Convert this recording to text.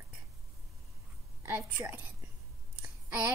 I've tried it. I